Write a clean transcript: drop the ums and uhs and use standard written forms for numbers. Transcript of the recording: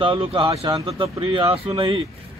तालुका हा शांतताप्रिय असूनही.